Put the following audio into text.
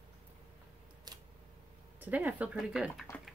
Today I feel pretty good.